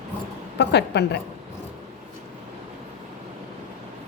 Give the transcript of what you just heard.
இப்போ கட் பண்ணுறேன்.